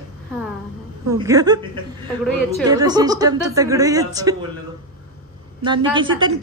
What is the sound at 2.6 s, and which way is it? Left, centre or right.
A woman's voice, centre.